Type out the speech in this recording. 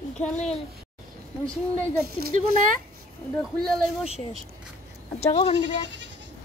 খেলে মেশিনটা যা টিপ দিব না, ওটা খুললে লাইব শেষ। আর যখন দিবে।